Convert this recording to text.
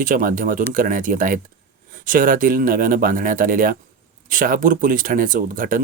माध्यमातून करण्यात येत आहेत. शहरातील नव्यानं बांधण्यात आलेल्या शहापूर पोलीस ठाण्याचं उद्घाटन.